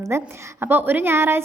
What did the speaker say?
അപ്പോൾ ഒരു ഞായറാഴ്ച.